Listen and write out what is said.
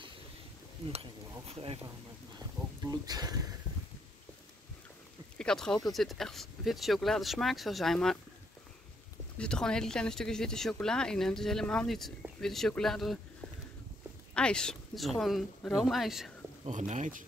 Nu ga ik hem ook wrijven aan mijn oog bloed. Ik had gehoopt dat dit echt witte chocolade smaak zou zijn, maar er zitten gewoon hele kleine stukjes witte chocola in. En het is helemaal niet witte chocolade ijs. Het is gewoon roomijs. Nog genaaid.